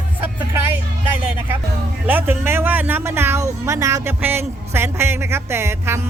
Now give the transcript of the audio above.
Subscribe ได้เลยนะครับ แล้วถึงแม้ว่าน้ำมะนาวมะนาวจะแพงแสนแพงนะครับ แต่ทำ